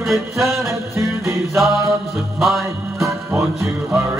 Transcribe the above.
Return her to these arms of mine? Won't you hurry?